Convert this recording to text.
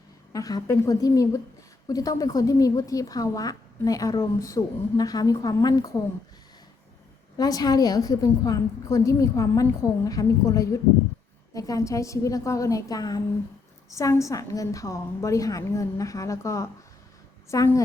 นะคะ เป็นคนที่มีวุฒิคุณจะต้องเป็นคนที่มีวุฒิภาวะในอารมณ์สูงนะคะ มีความมั่นคง ราชาเหรียญก็คือเป็นความคนที่มีความมั่นคงนะคะ มีกลยุทธ์ ในการใช้ชีวิตแล้วก็ในการสร้างสรรค์เงินทองบริหารเงินนะคะ แล้วก็ สร้างเงิน